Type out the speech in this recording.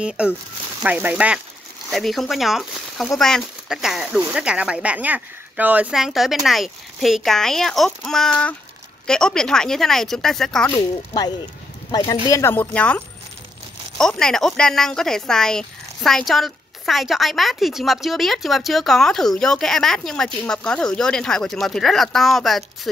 Ừ, 7 bạn. Tại vì không có nhóm, không có van, tất cả đủ, tất cả là 7 bạn nhá. Rồi sang tới bên này thì cái ốp điện thoại như thế này chúng ta sẽ có đủ 7 thành viên vào một nhóm. Ốp này là ốp đa năng, có thể xài cho iPad thì chị Mập chưa biết, chị Mập chưa có thử vô cái iPad, nhưng mà chị Mập có thử vô điện thoại của chị Mập thì rất là to và sử.